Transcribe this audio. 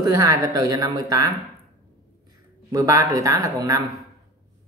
Thứ hai ta trừ cho 58. 13 trừ 8 là còn 5.